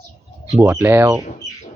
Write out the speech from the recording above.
บวชแล้ว